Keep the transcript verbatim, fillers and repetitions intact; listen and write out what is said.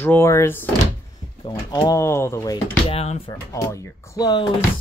Drawers going all the way down for all your clothes.